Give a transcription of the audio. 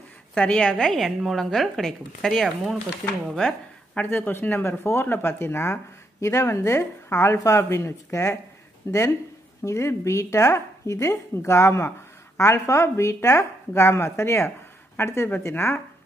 சரியாக என் மூலங்கள் கிடைக்கும். சரியா? 3 கொஸ்டின் ஓவர். அடுத்தது கொஸ்டின் நம்பர் 4ல் பார்த்தீங்கன்னா இதை வந்து ஆல்ஃபா அப்படின்னு வச்சுக்க, தென் இது பீட்டா, இது gamma, alpha beta gamma. சரியா? அடுத்தது பார்த்தீங்கன்னா